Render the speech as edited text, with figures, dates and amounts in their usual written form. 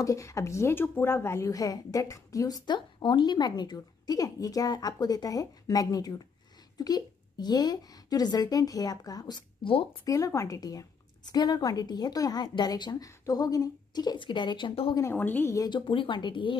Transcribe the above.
Okay, अब ये जो पूरा वैल्यू है that gives the only magnitude, ठीक है। ये क्या आपको देता है? मैग्नीट्यूड, क्योंकि ये जो रिजल्टेंट है आपका वो स्केलर क्वांटिटी है, स्केलर क्वांटिटी है तो यहाँ डायरेक्शन तो होगी नहीं, ठीक है, इसकी डायरेक्शन तो होगी नहीं, ओनली ये जो पूरी क्वांटिटी है ये।